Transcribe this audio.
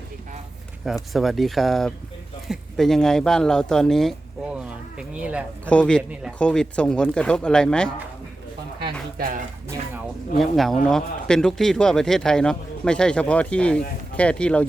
ครับ สวัสดีครับ เป็นยังไงบ้านเราตอนนี้ โอ้เป็นงี้แหละ โควิด นี่แหละ โควิดส่งผลกระทบอะไรไหม ค่อนข้างที่จะเงียบเหงา เงียบเหงาเนาะเป็นทุกที่ทั่วประเทศไทยเนาะไม่ใช่เฉพาะที่แค่ที่เรา